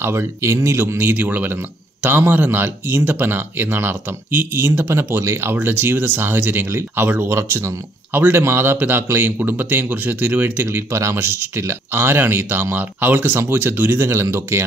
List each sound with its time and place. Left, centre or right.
0.0 s speech: right